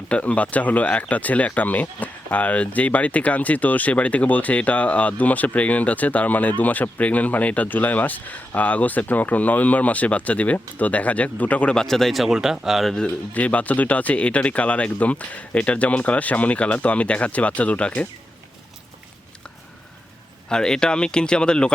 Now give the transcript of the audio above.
বাচ্চা হলো একটা ছেলে একটা মেয়ে। আর যেই বাড়ি থেকে আনছি তো সেই বাড়ি থেকে বলছে এটা 2 মাসে প্রেগনেন্ট আছে, তার মানে 2 মাসে প্রেগনেন্ট মানে এটা জুলাই মাস, August, September, October, November মাসে বাচ্চা দিবে। তো দেখা যাক, দুটো করে বাচ্চা দেয় ছাগলটা। আর যে বাচ্চা দুটো আছে এটারই কালার একদম, এটার যেমন কালার সেমনই কালার। তো আমি দেখাচ্ছি বাচ্চা দুটাকে। আর এটা আমি কিনছি আমাদের লোকাল।